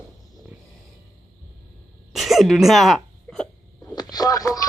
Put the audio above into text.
ดูหน้า ก็บอก